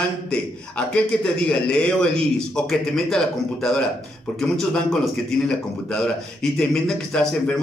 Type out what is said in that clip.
Aquel que te diga leo el iris o que te meta a la computadora, porque muchos van con los que tienen la computadora y te inventan que estás enfermo.